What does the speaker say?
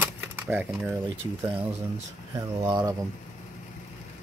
Back in the early 2000s. Had a lot of them.